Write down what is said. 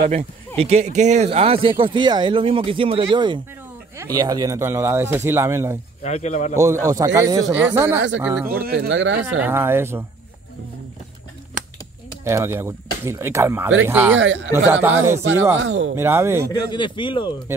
Bien. ¿Y qué es? Ah, sí es costilla, es lo mismo que hicimos desde hoy. Y esa viene toda enlodada, ese sí lávenla. Hay que lavarla. O sacarle eso, ¿no? Esa grasa que le corten, la grasa. Ah, eso. Ella no tiene calmada, hija. No seas tan agresiva. Mira, ve. No tiene filo.